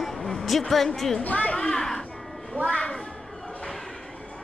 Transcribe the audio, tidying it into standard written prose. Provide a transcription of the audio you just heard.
Jupantu.